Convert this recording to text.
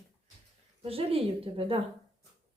Пожалію тебе, да.